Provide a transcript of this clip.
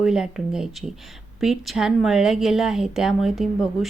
पोळी लाटून घ्यायची. पीठ छान मळलं गेलं आहे, त्यामुळे तुम्ही बघू.